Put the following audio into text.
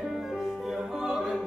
Wir haben.